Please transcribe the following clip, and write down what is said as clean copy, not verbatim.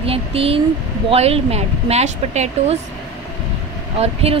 दिए 3 boiled mash potatoes और फिर।